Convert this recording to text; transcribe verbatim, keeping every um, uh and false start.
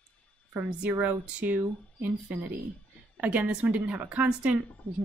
from zero to infinity. Again, this one didn't have a constant. We can